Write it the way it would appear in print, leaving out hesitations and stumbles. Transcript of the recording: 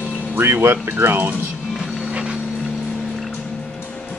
Re-wet the grounds.